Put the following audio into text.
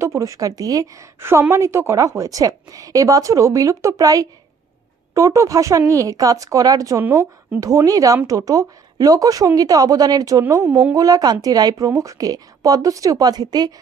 পুরস্কার দিয়ে সম্মানিত করা হয়েছে। এবছরও বিলুপ্ত প্রায় টোটো ভাষা নিয়ে কাজ করার জন্য ধনী রাম টোটো, লোকসঙ্গীতে অবদানের জন্য মঙ্গলা কান্তি রায় প্রমুখকে পদ্মশ্রী উপাধিতে।